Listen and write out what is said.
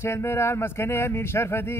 Çêlmêra li meskenê Mîr Şerfedîn.